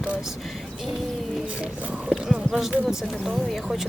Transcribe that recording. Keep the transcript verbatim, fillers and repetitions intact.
Ось. І ну, важливо це для того, я хочу.